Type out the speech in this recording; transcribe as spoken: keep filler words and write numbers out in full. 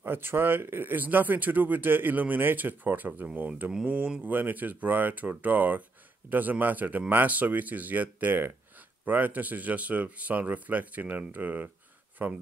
I try, it's nothing to do with the illuminated part of the moon. The moon, when it is bright or dark, it doesn't matter. The mass of it is yet there. Brightness is just a sun reflecting and uh, from.